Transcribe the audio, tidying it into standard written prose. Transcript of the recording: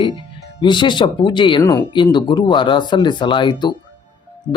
ವಿಶೇಷ ಪೂಜೆಯನ್ನು ಇಂದು ಗುರುವಾರ ಸಲ್ಲಿಸಲಾಯಿತು.